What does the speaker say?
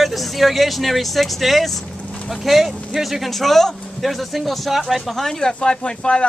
This is irrigation every 6 days. Okay, here's your control. There's a single shot right behind you at 5.5.